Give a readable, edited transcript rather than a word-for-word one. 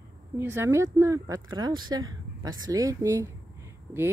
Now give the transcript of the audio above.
Незаметно подкрался последний день.